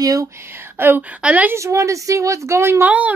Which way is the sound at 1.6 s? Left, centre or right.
Right.